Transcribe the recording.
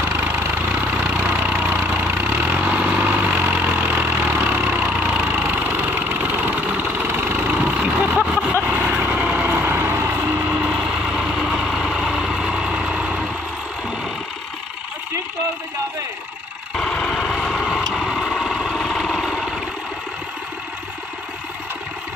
ٹک talk تے جاوے۔